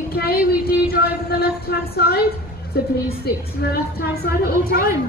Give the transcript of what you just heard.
UK, we do drive on the left-hand side, so please stick to the left-hand side at all times.